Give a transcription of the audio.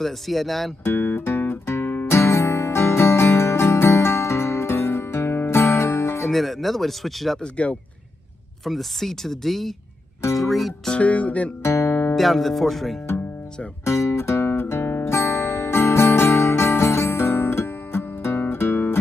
For that C add 9. And then another way to switch it up is go from the C to the D, 3, 2, then down to the 4th string. So.